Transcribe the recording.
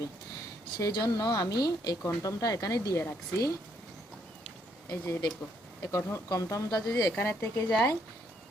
সেই জন্য আমি এই কন্ডমটা এখানে দিয়ে রাখছি। এই যে দেখো, এই কন্ডমটা যদি এখানে থেকে যায়।